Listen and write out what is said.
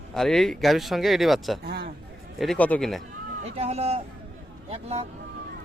আর এই গাভীর সঙ্গে এটি বাচ্চা? হ্যাঁ। এটি কত কিনে? এটা হলো 1 লাখ।